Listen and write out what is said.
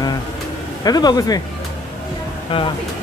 Itu bagus nih.